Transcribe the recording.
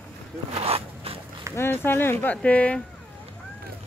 Salim Pak De.